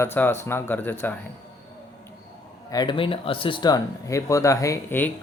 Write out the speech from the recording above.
असणं गरजेचं आहे. ॲडमिन असिस्टंट हे पद आहे एक.